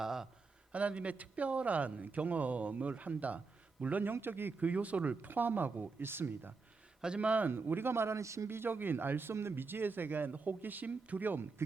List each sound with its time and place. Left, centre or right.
0.0 s a sound: centre
0.7 s a man's voice: right
4.0 s speech: right
4.6 s a man's voice: right
5.3 s speech: right
7.0 s speech: right
7.5 s speech: right